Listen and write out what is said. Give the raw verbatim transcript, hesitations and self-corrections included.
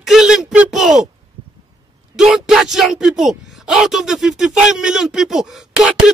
Killing people. Don't touch young people. Out of the fifty-five million people, thirty.